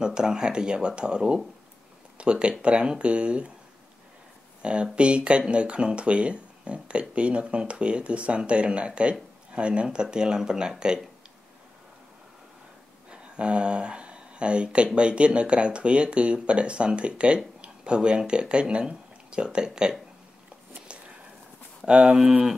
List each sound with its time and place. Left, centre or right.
0.0 s speech: centre
4.6 s speech: right
13.1 s speech: centre
21.8 s speech: centre